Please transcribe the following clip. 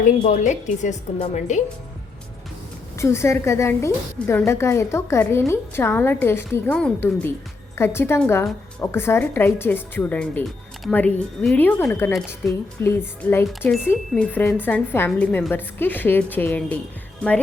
Serving బౌల్లోకి తీసేసుకుందామండి. చూసారు కదండి, దొండకాయతో కర్రీని చాలా టేస్టీగా ఉంటుంది. ఖచ్చితంగా ఒకసారి ట్రై చేసి చూడండి. మరి వీడియో కనుక నచ్చితే ప్లీజ్ లైక్ చేసి మీ friends and family మెంబర్స్కి షేర్ చేయండి. మరి.